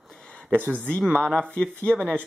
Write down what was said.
Der ist für 7 Mana, 4/4, wenn er